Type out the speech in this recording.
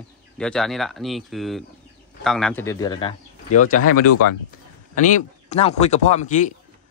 เดี๋ยวจะนี่ละนี่คือ ตั้งน้ำจะเดือดๆแล้วนะเดี๋ยวจะให้มาดูก่อน อันนี้นั่งคุยกับพ่อเมื่อกี้